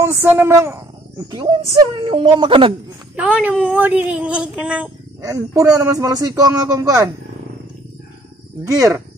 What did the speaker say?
Unsa naman ang kiunsa man yung mga makanag. No, ni mo diri ni kanang. Puno naman sa malasiko ang akong kuan. Gear.